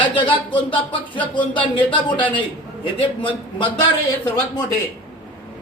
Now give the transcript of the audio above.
या जगात कोणता पक्ष, कोणता नेता मोठा नाही. हे जे मतदार आहे हे सर्वात मोठे.